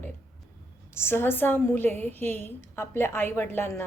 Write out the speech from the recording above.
सहसा मुले ही आपल्या आईवडिलांना.